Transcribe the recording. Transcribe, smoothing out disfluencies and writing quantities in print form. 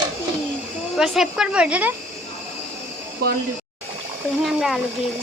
এবার সেভ করবো এটা। এখানে আমরা আলু দিয়ে।